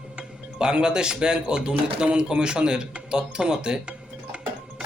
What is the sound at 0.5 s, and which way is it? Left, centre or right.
Speech, right.